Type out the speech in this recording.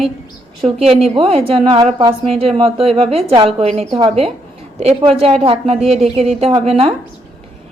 শুকিয়ে নিব, এজন্য আরও 5 মিনিটের মতো এভাবে জাল করে নিতে হবে। তো এ পর্যায়ে ঢাকনা দিয়ে ঢেকে দিতে হবে না।